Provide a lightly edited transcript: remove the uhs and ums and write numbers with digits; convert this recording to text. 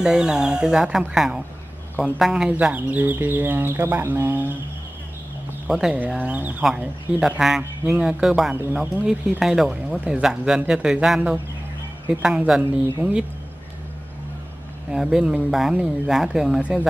Đây là cái giá tham khảo, còn tăng hay giảm gì thì các bạn có thể hỏi khi đặt hàng, nhưng cơ bản thì nó cũng ít khi thay đổi, có thể giảm dần theo thời gian thôi, chứ tăng dần thì cũng ít. Bên mình bán thì giá thường là sẽ giảm.